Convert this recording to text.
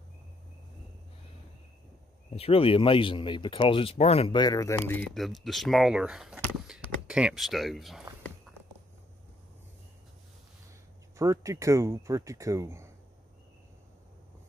It's really amazing me because it's burning better than the smaller camp stoves. Pretty cool, pretty cool.